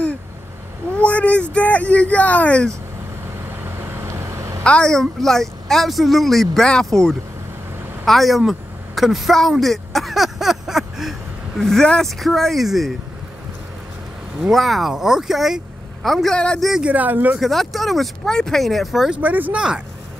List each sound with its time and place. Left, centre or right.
0.9 s speech: left
3.8 s vehicle: right
4.6 s a woman's voice: left
4.9 s speech: centre
9.5 s a sound: centre
12.2 s speech: centre
14.5 s speech: centre
16.8 s speech: right
17.4 s speech: centre
19.2 s speech: right
19.5 s speech: centre